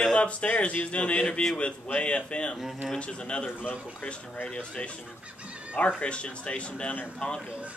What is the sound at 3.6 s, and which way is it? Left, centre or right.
Speech, left.